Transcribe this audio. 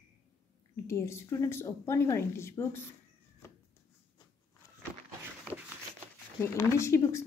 Dear students, open your English books. अपनी English की books.